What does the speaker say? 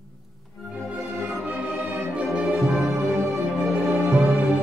(no speech)